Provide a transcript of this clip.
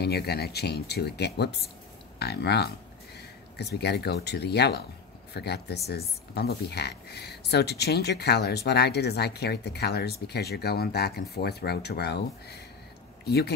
And you're going to chain 2 again. Whoops, I'm wrong, because we got to go to the yellow. Forgot this is a bumblebee hat. So to change your colors, what I did is I carried the colors because you're going back and forth row to row. You can